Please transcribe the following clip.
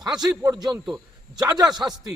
ফাঁসি পর্যন্ত যা যা শাস্তি।